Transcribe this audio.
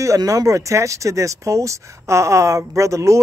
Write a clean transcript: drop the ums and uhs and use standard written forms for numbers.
A number attached to this post, Brother Louis.